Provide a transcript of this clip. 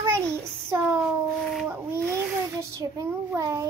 Alrighty, so we were just chipping away.